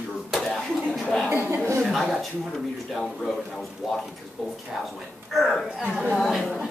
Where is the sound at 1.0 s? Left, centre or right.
Centre.